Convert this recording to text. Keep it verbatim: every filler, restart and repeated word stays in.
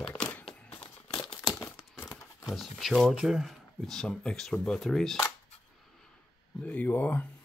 That's the charger with some extra batteries. There you are.